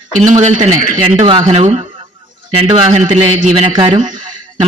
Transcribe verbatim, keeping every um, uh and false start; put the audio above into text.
ഇന്നു മുതൽ തന്നെ രണ്ട് വാഹനവും രണ്ട് വാഹനത്തിലെ ജീവനക്കാരും.